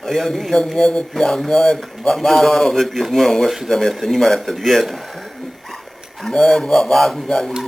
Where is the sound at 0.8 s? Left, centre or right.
Left.